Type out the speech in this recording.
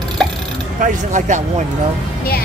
Probably just didn't like that one, you know? Yeah.